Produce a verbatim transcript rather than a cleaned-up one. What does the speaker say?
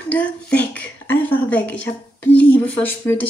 Weg, einfach weg. Ich habe Liebe verspürt. Ich